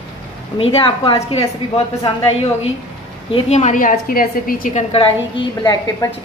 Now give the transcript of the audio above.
उम्मीद है आपको आज की रेसिपी बहुत पसंद आई होगी। ये थी हमारी आज की रेसिपी चिकन कढ़ाई की, ब्लैक पेपर।